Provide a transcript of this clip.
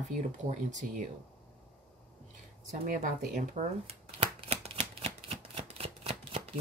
For you to pour into you. Tell me about the Emperor.